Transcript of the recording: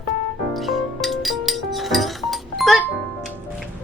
끝!